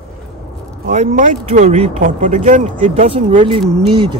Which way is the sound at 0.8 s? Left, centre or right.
Right.